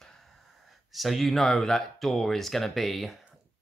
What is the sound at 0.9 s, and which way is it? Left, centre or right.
Speech, centre.